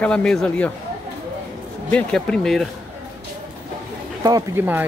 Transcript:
Aquela mesa ali, ó. Bem aqui, a primeira. Top demais.